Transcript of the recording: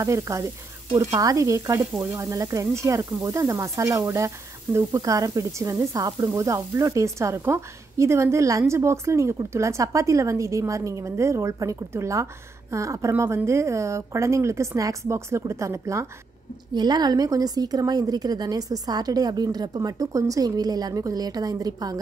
இருக்காது. ஒரு பாதி வேக்காடு போதும். அது நல்லா க்ரன்ச்சியாக இருக்கும்போது அந்த மசாலாவோட அந்த உப்பு காரம் பிடிச்சி வந்து சாப்பிடும்போது அவ்வளோ டேஸ்ட்டாக இருக்கும். இது வந்து லஞ்ச் பாக்ஸில் நீங்கள் கொடுத்துடலாம். சப்பாத்தியில் வந்து இதே மாதிரி நீங்கள் வந்து ரோல் பண்ணி கொடுத்துடலாம். அப்புறமா வந்து குழந்தைங்களுக்கு ஸ்நாக்ஸ் பாக்ஸில் கொடுத்து அனுப்பலாம். எல்லா நாளுமே கொஞ்சம் சீக்கிரமாக எந்திரிக்கிறது தானே. ஸோ சாட்டர்டே அப்படின்றப்ப மட்டும் கொஞ்சம் எங்கள் வீட்டில் எல்லாருமே கொஞ்சம் லேட்டாக தான் எந்திரிப்பாங்க.